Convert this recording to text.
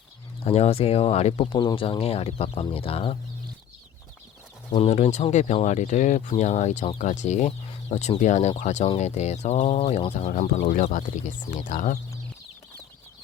안녕하세요. 아리뽀뽀 농장의 아리빠빠입니다. 오늘은 청계병아리를 분양하기 전까지 준비하는 과정에 대해서 영상을 한번 올려봐 드리겠습니다.